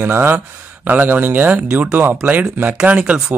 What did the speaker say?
நல்லா கவனிங்க, due to applied mechanical.